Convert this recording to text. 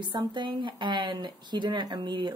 Something, and he didn't immediately.